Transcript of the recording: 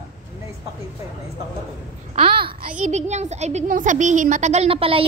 May na-stock pa eh. Na-stock na to. Ah, ibig mong sabihin, matagal na pala.